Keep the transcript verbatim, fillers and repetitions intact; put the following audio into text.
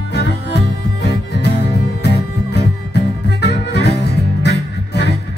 (no speech)